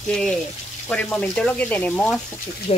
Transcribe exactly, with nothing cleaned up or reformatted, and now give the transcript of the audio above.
Que por el momento lo que tenemos, ya.